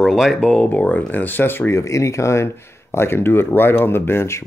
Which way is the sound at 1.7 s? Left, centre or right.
Left.